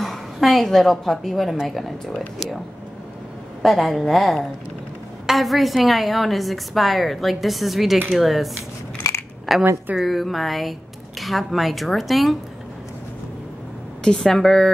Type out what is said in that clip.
Hi, little puppy. What am I gonna do with you? But I love you. Everything I own is expired. Like, this is ridiculous. I went through my drawer thing. December.